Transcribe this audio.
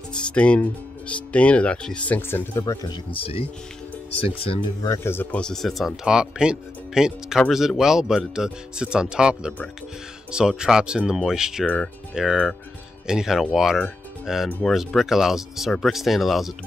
Stain it actually sinks into the brick, as you can see. Sinks into the brick as opposed to sits on top. Paint covers it well, but it sits on top of the brick. So it traps in the moisture, air, any kind of water. And whereas brick stain allows it to